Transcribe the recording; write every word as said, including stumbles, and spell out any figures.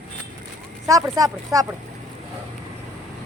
சாப்பிடு சாப்பிடு சாப்பிடு.